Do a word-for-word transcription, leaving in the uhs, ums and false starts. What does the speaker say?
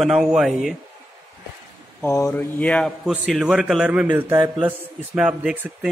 बना हुआ है ये, और ये आपको सिल्वर कलर में मिलता है। प्लस इसमें आप देख सकते हैं।